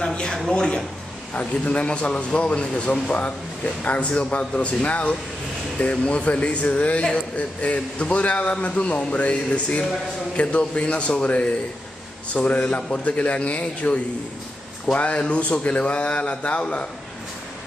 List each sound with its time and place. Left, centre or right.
0.0 s a man's voice: centre